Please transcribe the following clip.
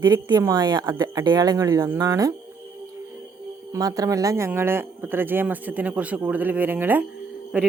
അതിരിക്തമായ അടയാളങ്ങളിലൊന്നാണ്. മാത്രമല്ല, ഞങ്ങൾ പുത്രജയ മസ്ജിദിനെ കുറിച്ച് കൂടുതൽ വിവരങ്ങൾ ഒരു